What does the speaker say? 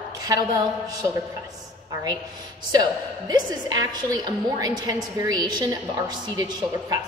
Kettlebell shoulder press, all right? So this is actually a more intense variation of our seated shoulder press.